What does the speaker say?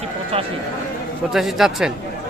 85 চাচ্ছেন।